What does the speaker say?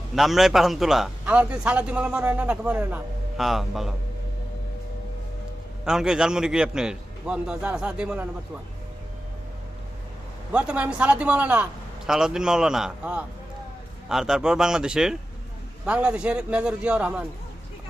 ধামরাই পাঠানটুলা। আমার কি সালাদি মালা মনে হয় না, নাকি মনে হয় না? হ্যাঁ, ভালো। এখন কি ঝালমুড়ি কি আপনার? বন্ধ, যারা সালাদি মালানা বর্তমান। বর্তমান আমি সালাদি মালানা। সালাউদ্দিন মাওলানা। হ্যাঁ। আর তারপর বাংলাদেশের? বাংলাদেশের মেজর জিয়াউর রহমান।